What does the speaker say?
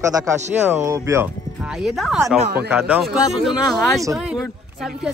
Da caixinha, ô Biel? Aí é da hora. Não, pancadão? Né? Ficava na rádio, Sabe o que é?